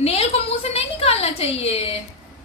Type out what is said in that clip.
Nail को मुंह से नहीं निकालना चाहिए।